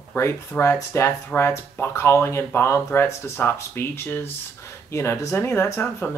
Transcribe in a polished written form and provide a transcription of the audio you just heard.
Rape threats, death threats, calling in bomb threats to stop speeches. You know, does any of that sound familiar?